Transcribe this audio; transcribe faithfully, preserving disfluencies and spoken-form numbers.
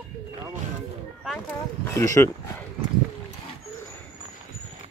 Danke. Bitte schön.